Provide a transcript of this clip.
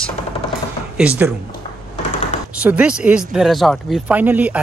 Is the room. So this is the resort. We finally